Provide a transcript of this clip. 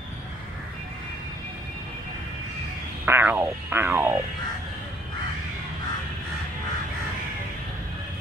Ow, ow.